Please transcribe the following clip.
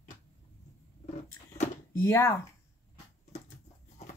Ja.